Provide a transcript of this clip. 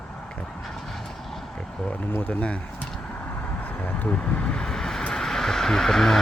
ครับ ก็ขออนุโมทนา สาธุ กับพี่กับน้อ